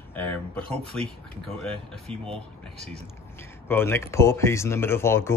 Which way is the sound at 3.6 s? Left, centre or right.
Centre.